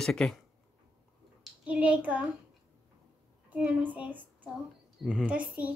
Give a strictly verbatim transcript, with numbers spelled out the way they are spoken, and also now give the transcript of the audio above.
Dice qué? Y luego tenemos esto. Ujú. Tocito.